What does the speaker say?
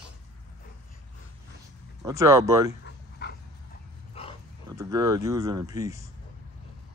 Watch out, buddy. Let the girl use it in peace.